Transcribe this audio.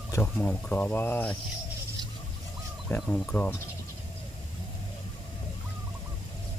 ចុះមកគ្រាប់ហើយ ពាក់មកគ្រាប់។